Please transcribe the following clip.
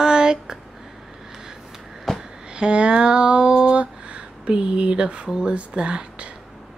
Like, how beautiful is that?